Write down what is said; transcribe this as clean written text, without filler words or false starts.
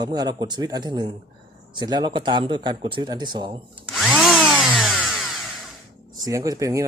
เมื่อเรากดสวิตช์อันที่หนึ่งเสร็จแล้วเราก็ตามด้วยการกดสวิตช์อันที่สอง เสียงก็จะเป็นอย่างนี้